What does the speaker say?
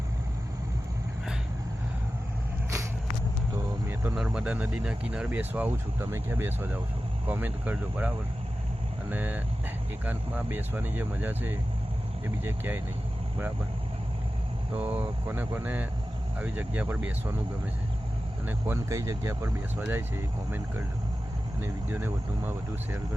તો મેં તો નર્મદા નદીના કિનારે બેસવા આવું છું, તમે ક્યાં બેસવા જાઓ છો? કોમેન્ટ કરજો, બરાબર? અને એકાંતમાં બેસવાની જે મજા છે એ બીજે ક્યાંય નહીં, બરાબર? તો કોને કોને આવી જગ્યા પર બેસવાનું ગમે છે અને કોણ કઈ જગ્યા પર બેસવા જાય છે એ કોમેન્ટ કરજો અને વિડીયોને વધુમાં વધુ શેર કરજો.